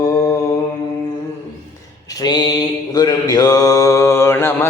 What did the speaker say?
ஸ்ரீ குருப்யோ நம.